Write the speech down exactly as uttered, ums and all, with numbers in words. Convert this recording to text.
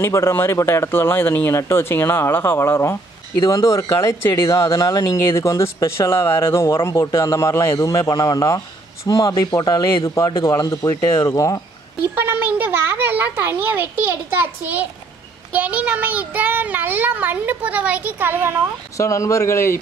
தண்ணி படுற மாதிரி பட்ட இடத்துலலாம் இதை நீங்கள் நட்டு வச்சிங்கன்னா அழகாக வளரும். இது வந்து ஒரு களை செடி தான். அதனால் நீங்கள் இதுக்கு வந்து ஸ்பெஷலாக வேறு எதுவும் உரம் போட்டு அந்த மாதிரிலாம் எதுவுமே பண்ண வேண்டாம். சும்மா அப்படி போட்டாலே இது பாட்டுக்கு வளர்ந்து போயிட்டே இருக்கும். இப்போ நம்ம இந்த வேரெல்லாம் தனியாக வெட்டி எடுத்தாச்சு. இனி நம்ம இதை நல்லா மண்ணு புத வரைக்கும் கழுவணும். ஸோ நண்பர்களே,